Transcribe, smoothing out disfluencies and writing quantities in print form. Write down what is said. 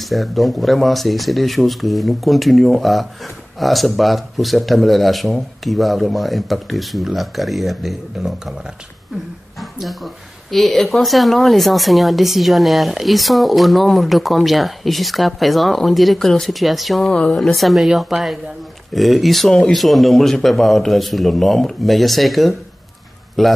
Donc vraiment, c'est des choses que nous continuons à se battre pour cette amélioration qui va vraiment impacter sur la carrière de nos camarades. D'accord. Et concernant les enseignants décisionnaires, ils sont au nombre de combien? Et jusqu'à présent, on dirait que leur situation ne s'améliore pas également. Et ils sont nombreux, je ne peux pas entrer sur le nombre, mais je sais que la